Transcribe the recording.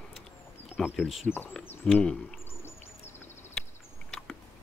Marquez le sucre. Mmh.